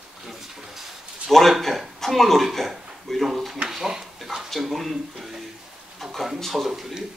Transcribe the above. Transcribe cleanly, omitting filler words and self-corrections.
그런 노래패, 풍물놀이패 뭐 이런 걸 통해서 각종 북한 서적들이.